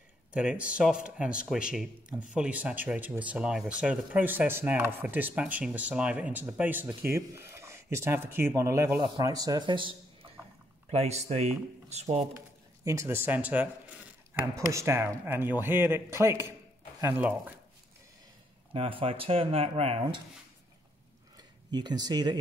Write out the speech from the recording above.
that it's soft and squishy and fully saturated with saliva. So the process now for dispatching the saliva into the base of the cube is to have the cube on a level upright surface, place the swab into the center and push down, and you'll hear it click and lock. Now if I turn that round, you can see that